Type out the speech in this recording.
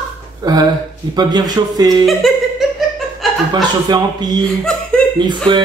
Il est pa bien shofé. Fo pa shofé an pil. Li fouèt.